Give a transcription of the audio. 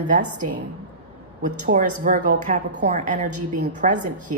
Investing with Taurus, Virgo, Capricorn energy being present here.